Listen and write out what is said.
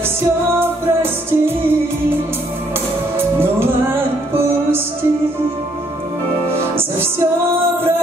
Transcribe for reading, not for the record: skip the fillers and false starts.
Все прости, но отпусти, за все.